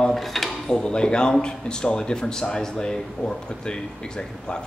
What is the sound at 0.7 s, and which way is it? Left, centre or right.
Speech, centre.